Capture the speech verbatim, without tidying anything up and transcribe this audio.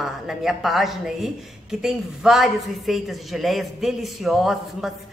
Na minha página aí, que tem várias receitas de geleias deliciosas, umas